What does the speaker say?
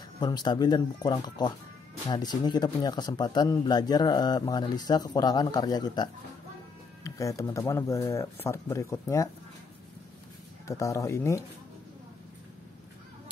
Belum stabil dan kurang kokoh. Nah, di sini kita punya kesempatan belajar menganalisa kekurangan karya kita. Oke, teman-teman, part berikutnya kita taruh ini.